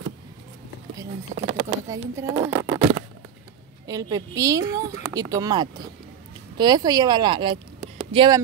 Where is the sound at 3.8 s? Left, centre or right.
Centre.